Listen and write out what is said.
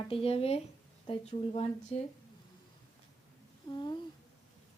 হাটে যাবে, তাই চুল বাঁধছে।